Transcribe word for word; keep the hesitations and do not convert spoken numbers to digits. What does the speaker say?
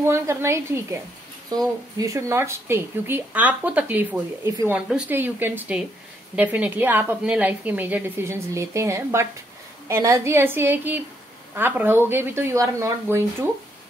On करना ही ठीक है। So you should not stay, क्योंकि आपको तकलीफ हो रही है। If you want to stay, you can stay, definitely. आप अपने लाइफ के मेजर डिसीजंस लेते हैं, बट एनर्जी ऐसी है कि आप रहोगे भी तो you are not going to।